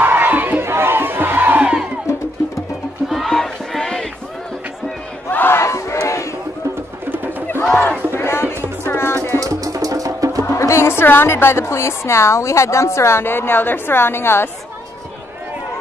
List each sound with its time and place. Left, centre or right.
0.0 s crowd: right
2.1 s music: left
3.1 s battle cry: centre
5.3 s battle cry: left
5.6 s battle cry: left
8.1 s music: left
9.4 s music: right
10.5 s speech: left
13.3 s a woman's voice: left